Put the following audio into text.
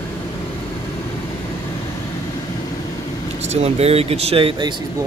Still in very good shape. AC's blowing.